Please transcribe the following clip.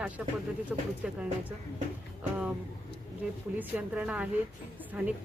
अशा पद्धतीचं कृत्य करण्याचं. जे पोलीस यंत्रणा आहे, स्थानिक.